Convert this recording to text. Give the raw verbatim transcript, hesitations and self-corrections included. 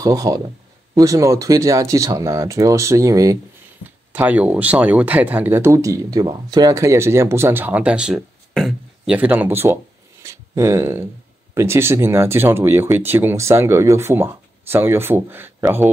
很好的。为什么要推这家机场呢？主要是因为它有上游泰坦给它兜底，对吧？虽然开业时间不算长，但是也非常的不错。嗯，本期视频呢，机场主也会提供三个月付嘛，三个月付，然后。